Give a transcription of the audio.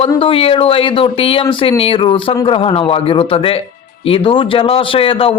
175 TMC ನೀರು ಸಂಗ್ರಹಣವಾಗಿರುತ್ತದೆ. ಇದು ಜಲಾಶಯದ.